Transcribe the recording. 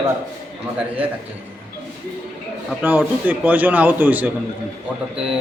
আবার আমার গাড়ি যায় ধাক্কা। আপনার অটোতে কয়জন আহত হয়েছে এখন? অটোতে।